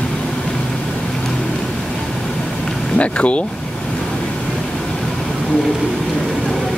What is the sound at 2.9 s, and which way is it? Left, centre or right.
Speech, left.